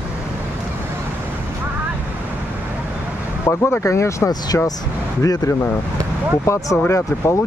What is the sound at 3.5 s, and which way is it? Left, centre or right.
Speech, left.